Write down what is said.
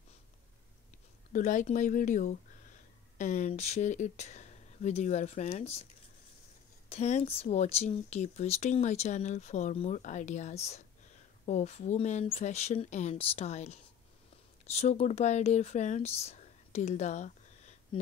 Do like my video and share it with your friends. Thanks watching. Keep visiting my channel for more ideas of women fashion and style. So goodbye dear friends, till the